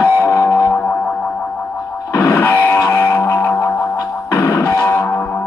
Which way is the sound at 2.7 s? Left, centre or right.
Left.